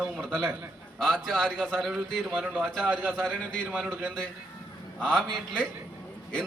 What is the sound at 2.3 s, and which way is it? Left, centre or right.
Speech, right.